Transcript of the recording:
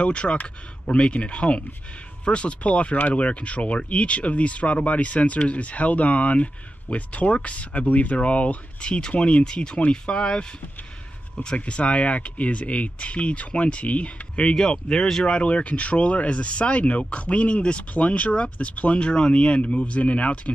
Tow truck or making it home. First, let's pull off your idle air controller. Each of these throttle body sensors is held on with Torx. I believe they're all T20 and T25. Looks like this IAC is a T20. There you go. There's your idle air controller. As a side note, cleaning this plunger up, this plunger on the end moves in and out to